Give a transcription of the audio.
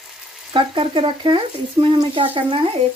Cut करके रखे हैं। तो इसमें हमें क्या करना है, एक